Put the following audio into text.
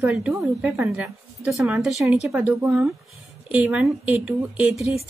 Equal to ₹15। तो समांतर श्रेणी के पदों को हम A1, A2, A3 इस